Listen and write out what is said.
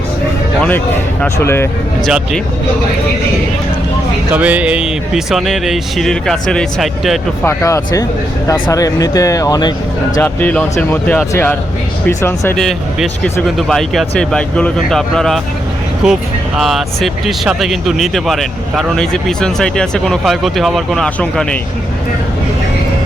অনেক আসলে যাত্রী। তবে এই পিছনের এই সিঁড়ির কাছের এই সাইডটা একটু ফাঁকা আছে, তাছাড়া এমনিতে অনেক যাত্রী লঞ্চের মধ্যে আছে। আর পিছন সাইডে বেশ কিছু কিন্তু বাইক আছে, এই বাইকগুলো কিন্তু আপনারা খুব সেফটির সাথে কিন্তু নিতে পারেন, কারণ এই যে পিছন সাইডে আছে কোনো ক্ষয়ক্ষতি হওয়ার কোনো আশঙ্কা নেই।